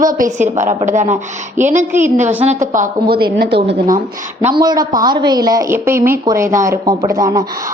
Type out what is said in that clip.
பேசியிருப்பார், அப்படிதானே? எனக்கு இந்த வசனத்தை பார்க்கும்போது என்ன தோணுதுன்னா, நம்மளோட பார்வையில் எப்பயுமே குறைதான் இருக்கும், அப்படிதானே?